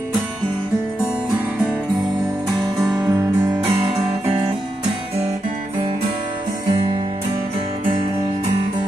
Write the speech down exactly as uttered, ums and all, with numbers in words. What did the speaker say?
(no speech)